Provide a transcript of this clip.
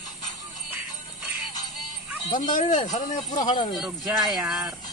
बंद रे साले ने पूरा खड़ा है। रुक जा यार।